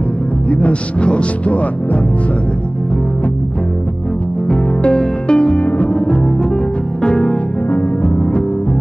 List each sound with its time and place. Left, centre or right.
0.5 s speech: left
4.5 s music: left
7.0 s music: left